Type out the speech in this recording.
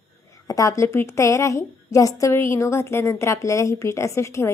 आता आपलं पीठ तयार आहे. जास्त वेळ इनो घातल्यानंतर आपल्याला हे पीठ असंच ठेवायचं.